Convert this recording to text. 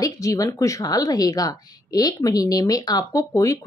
जीवन खुशहाल रहेगा। एक महीने में आपको कोई।